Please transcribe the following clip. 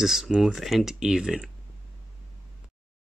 Smooth and even.